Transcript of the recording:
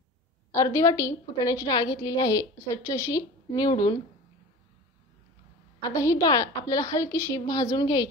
अर्धी वाटी फुटाण्याची डाळ घेतलेली आहे, स्वच्छ अशी निवडून. आता ही डाळ आपल्याला हलकीशी भाजून घ्यायची.